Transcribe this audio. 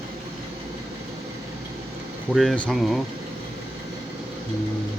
고래상어.